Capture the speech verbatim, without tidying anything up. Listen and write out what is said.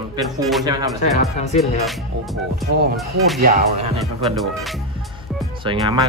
เป็น full ใช่ไหมครับ ใช่ครับทั้งสิ้นเลยครับ โอ้โหท่อมันโคตรยาวเลยฮะเนี่ยเพื่อนๆดู สวยงามมาก